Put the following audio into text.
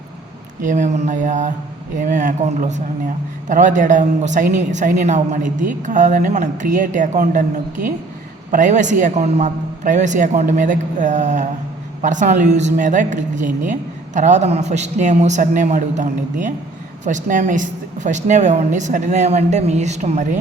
ఏమేమి ఉన్నాయా, ఏమేమి అకౌంట్లు వస్తాయా. తర్వాత ఇక్కడ ఇంకో సైన్ ఇన్ అవ్వమనిద్ది. కాదని మనం క్రియేట్ అకౌంట్ అని నొక్కి ప్రైవసీ అకౌంట్ మీద, పర్సనల్ యూజ్ మీద క్లిక్ చేయండి. తర్వాత మన ఫస్ట్ నేము, సర్ నేమ్ అడుగుతూ ఉండిద్ది. ఫస్ట్ నేమ్ ఇవ్వండి, సర్ నేమ్ అంటే మీ ఇష్టం మరి.